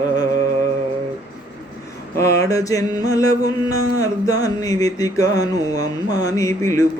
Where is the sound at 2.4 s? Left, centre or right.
Centre.